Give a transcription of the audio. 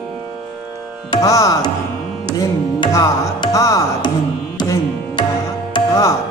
धा धिन धिन धा धा धिन धिन धा धा।